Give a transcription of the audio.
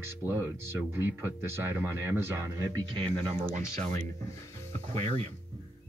Explode. So we put this item on Amazon and it became the #1 selling aquarium.